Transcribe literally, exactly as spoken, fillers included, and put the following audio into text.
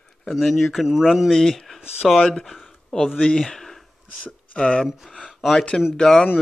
And then you can run the side of the um, item down.